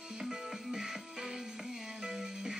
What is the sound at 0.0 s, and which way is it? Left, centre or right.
Music, centre.